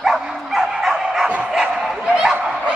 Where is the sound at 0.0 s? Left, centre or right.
Centre.